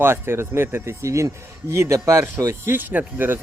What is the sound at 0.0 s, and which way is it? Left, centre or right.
A man's voice, right.